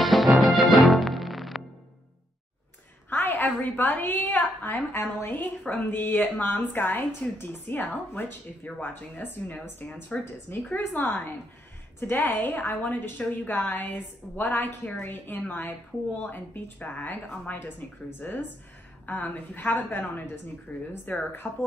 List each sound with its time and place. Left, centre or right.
0.0 s music: centre
3.1 s a sound: left
3.7 s a woman's voice: left
21.4 s speech: centre